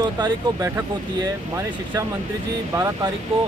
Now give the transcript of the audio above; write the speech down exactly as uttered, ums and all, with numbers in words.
दो तारीख को बैठक होती है, माननीय शिक्षा मंत्री जी बारह तारीख को।